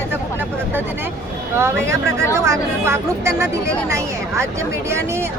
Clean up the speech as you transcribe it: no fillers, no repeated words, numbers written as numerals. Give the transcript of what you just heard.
कुठल्या पद्धतीने वेगळ्या प्रकारचं वागणूक त्यांना दिलेली नाही आहे. आज जे मीडियाने.